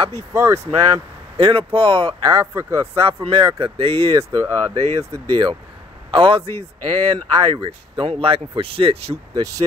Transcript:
I be first, man. In Nepal, Africa, South America, they is the deal. Aussies and Irish don't like them for shit. Shoot the shit.